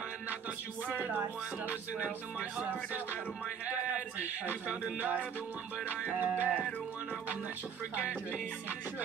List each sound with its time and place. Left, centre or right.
6.1 s music: right